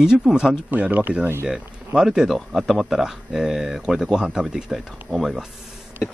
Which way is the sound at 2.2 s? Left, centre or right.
Centre.